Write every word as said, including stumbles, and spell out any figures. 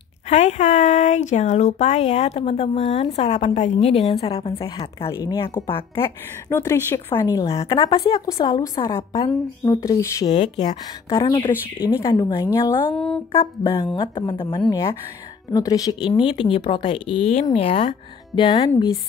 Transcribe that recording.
Hai hai, jangan lupa ya teman-teman sarapan paginya dengan sarapan sehat. Kali ini aku pakai Nutrishake Vanilla. Kenapa sih aku selalu sarapan Nutrishake ya? Karena Nutrishake ini kandungannya lengkap banget teman-teman ya. Nutrishake ini tinggi protein ya, dan bisa